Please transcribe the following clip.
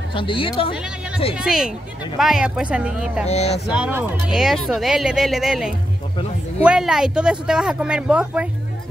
¿Sandillita? Sí. Sí. Vaya pues, sandillita. Claro. Eso, dele, dele, dele. Juela, y todo eso te vas a comer vos, pues.